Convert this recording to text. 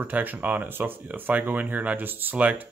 protection on it. So if I go in here and I just select